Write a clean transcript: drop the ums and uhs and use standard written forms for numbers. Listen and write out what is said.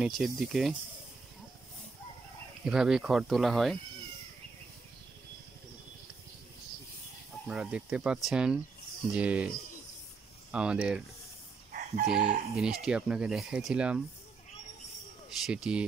নিচের দিকে এভাবেই খড় তোলা হয়। আপনারা দেখতে পাচ্ছেন যে আমাদের যে জিনিসটি আপনাকে দেখাইছিলাম সেটি।